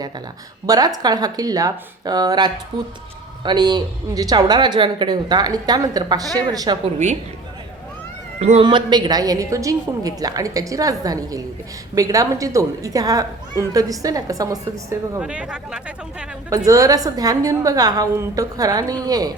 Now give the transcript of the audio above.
आला. बराच काळ हा किल्ला राजपूत आणि म्हणजे चावडा राजांकडे होता आणि त्यानंतर 500 वर्षापूर्वी मोहम्मद बेगडा यांनी तो जिंकून घेतला आणि त्याची राजधानी केली होती. बेगडा म्हणजे दोन. इथे हा उंट दिसतोय ना, कसा मस्त दिसतोय बघा उंट. पण जर असं ध्यान देऊन बघा, हा उंट खरा नाही आहे.